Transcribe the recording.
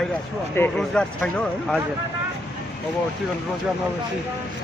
छु, हाम्रो रोजगार छैन होइन। हजुर। अब के गर्नु, रोजगार नभएपछि।